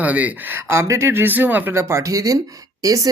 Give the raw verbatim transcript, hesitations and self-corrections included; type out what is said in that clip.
হবে। Updated resume আপনারা পাঠিয়ে দিন। এস।